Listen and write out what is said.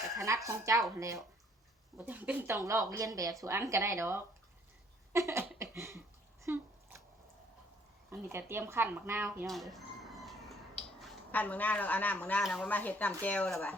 ก็ถนัดของเจ้าหั้นแหล้ว บ่จำเป็นต้องลอกเลียนแบบสู่อันก็ได้ดอก อันนี้ก็เตรียมคั่นบักนาวพี่น้องเอ้ย คั่นบักนาวแล้วเอาน้ำบักนาวนะมาเฮ็ดน้ำแจ่วแล้วว่ะ